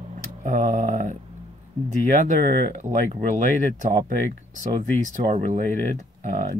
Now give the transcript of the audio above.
The other like related topic, so these two are related.